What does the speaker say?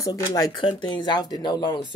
Also good like cutting things off that no longer